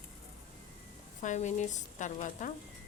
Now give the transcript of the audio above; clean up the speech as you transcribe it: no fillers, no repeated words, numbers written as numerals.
5 minutes తర్వాత.